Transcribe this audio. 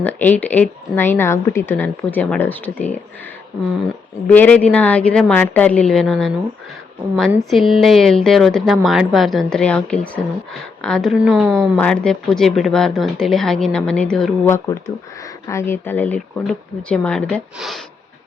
8, 8, 9 ಆಗಿಬಿಟ್ಟಿತ್ತು ನಾನು ಪೂಜೆ ಮಾಡೋಷ್ಟೊತ್ತಿಗೆ. ಬೇರೆ ದಿನ ಆಗಿದ್ದರೆ ಮಾಡ್ತಾ ಇರಲಿಲ್ವೇನೋ ನಾನು. ಮನಸ್ಸಿಲ್ಲೇ ಇಲ್ಲದೆ ಇರೋದ್ರಿಂದ ಮಾಡಬಾರ್ದು ಅಂತಾರೆ ಯಾವ ಕೆಲಸನೂ. ಆದ್ರೂ ಮಾಡಿದೆ, ಪೂಜೆ ಬಿಡಬಾರ್ದು ಅಂತೇಳಿ. ಹಾಗೆ ನಮ್ಮ ಮನೆ ದೇವರು ಹೂವು ಕೊಡ್ತು, ಹಾಗೆ ತಲೇಲಿ ಇಟ್ಕೊಂಡು ಪೂಜೆ ಮಾಡಿದೆ.